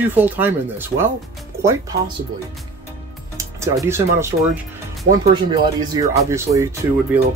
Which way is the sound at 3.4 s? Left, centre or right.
Centre.